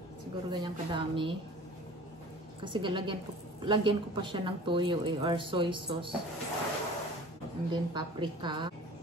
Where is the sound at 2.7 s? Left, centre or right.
Centre.